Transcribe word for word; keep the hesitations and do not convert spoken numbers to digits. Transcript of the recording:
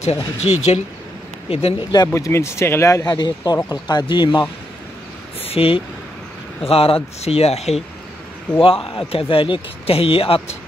جيجل. إذن لابد من استغلال هذه الطرق القديمة في غرض سياحي، وكذلك تهيئة.